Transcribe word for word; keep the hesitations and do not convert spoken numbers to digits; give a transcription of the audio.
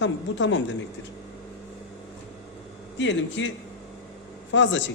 Tamam, bu tamam demektir. Diyelim ki fazla çektik.